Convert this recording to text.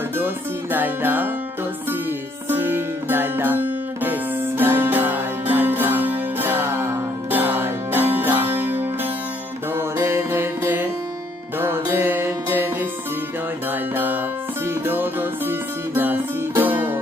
Do, si, la, la, do, si, si, la, la, es, la, la, la, la, la, la, la, la. Do, re, re, re, do, re, re, re, si, do, la, la, si, do, do, si, si, la, si, do.